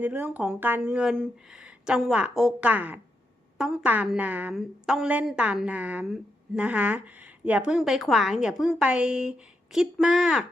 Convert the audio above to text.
ในเรื่องของการเงิน จังหวะโอกาส ต้องตามน้ำต้องเล่นตามน้ำนะคะอย่าเพิ่งไปขวางอย่าเพิ่งไป คิดมาก